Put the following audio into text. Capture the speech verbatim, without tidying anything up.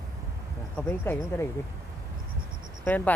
เข้าไปใกล้มันก็ได้ดิ เป็นบ้าน